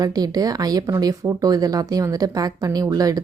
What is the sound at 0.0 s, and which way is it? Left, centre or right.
Speech, right.